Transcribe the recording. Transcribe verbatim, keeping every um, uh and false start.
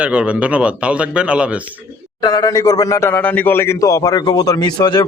করবেন। ধন্যবাদ, ভালো থাকবেন, আল্লাহ হাফেজ। টানাটানি করবেন না, টানাটানি করলে কিন্তু অফারের কবুতর মিস হয়ে যাবে।